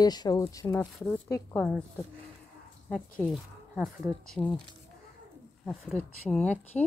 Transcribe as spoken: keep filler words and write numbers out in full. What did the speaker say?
Deixo a última fruta e corto aqui a frutinha, a frutinha aqui.